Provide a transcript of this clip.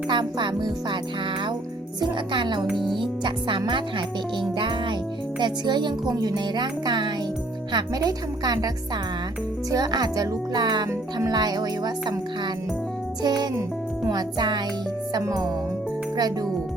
ตามฝ่ามือฝ่าเท้า ซึ่งอาการเหล่านี้จะสามารถหายไปเองได้ แต่เชื้อยังคงอยู่ในร่างกาย หากไม่ได้ทำการรักษา เชื้ออาจจะลุกลามทำลายอวัยวะสำคัญ เช่น หัวใจ สมอง กระดูก